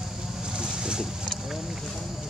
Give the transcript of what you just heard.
តិច។